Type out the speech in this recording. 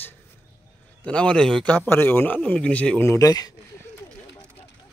Tanawa day, hoy, kapa day, oh, na may gini siya uno day.